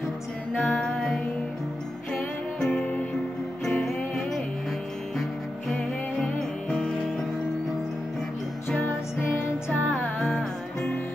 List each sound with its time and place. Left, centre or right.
0.7 s music: centre
5.7 s music: centre
8.6 s music: left
9.8 s music: centre